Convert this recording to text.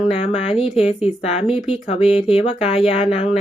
nāmāni, desissāmi bhikkhave devakāyānaṃ